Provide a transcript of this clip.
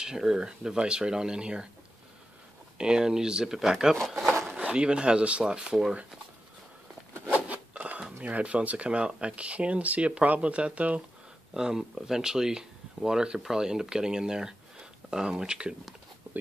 Or device right on in here. And you zip it back up. It even has a slot for your headphones to come out. I can see a problem with that though. Eventually water could probably end up getting in there, which could